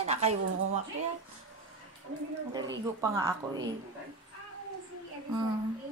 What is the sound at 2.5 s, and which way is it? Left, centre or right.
Speech, centre.